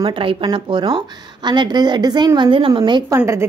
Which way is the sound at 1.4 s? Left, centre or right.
Right.